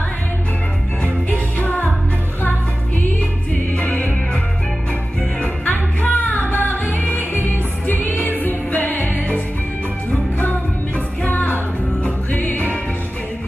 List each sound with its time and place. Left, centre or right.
1.0 s music: left
3.0 s music: left
5.4 s music: left
11.2 s music: left